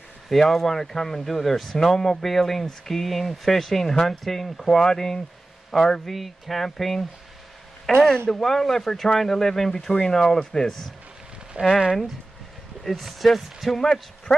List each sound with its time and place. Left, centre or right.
0.3 s speech: centre
7.9 s a sound: centre
8.3 s speech: centre
11.6 s speech: right
12.8 s speech: centre